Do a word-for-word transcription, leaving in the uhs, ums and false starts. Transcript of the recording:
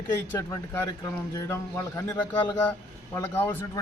ఇచ్చేటువంటి కార్యక్రమం చేయడం, వాళ్ళకి అన్ని రకాలుగా వాళ్ళకి కావాల్సినటువంటి.